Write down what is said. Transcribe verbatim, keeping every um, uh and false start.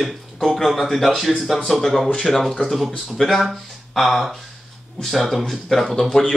Kouknout na ty další věci, tam jsou, tak vám určitě dám odkaz do popisku videa a už se na to můžete teda potom podívat.